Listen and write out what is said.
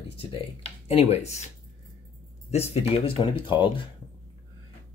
Today. Anyways, this video is going to be called